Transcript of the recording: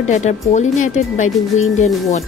That are pollinated by the wind and water.